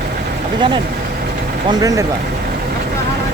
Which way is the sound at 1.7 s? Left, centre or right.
Centre.